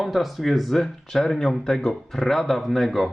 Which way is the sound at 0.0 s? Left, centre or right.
Centre.